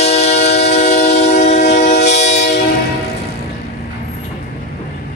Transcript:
(no speech)